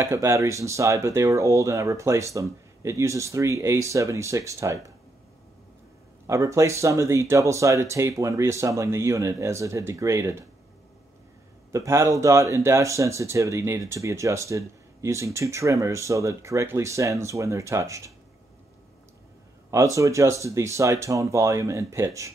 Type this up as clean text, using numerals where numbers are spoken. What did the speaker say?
Backup batteries inside, but they were old and I replaced them. It uses three A76 type. I replaced some of the double-sided tape when reassembling the unit as it had degraded. The paddle, dot, and dash sensitivity needed to be adjusted using two trimmers so that it correctly sends when they're touched. I also adjusted the sidetone volume and pitch.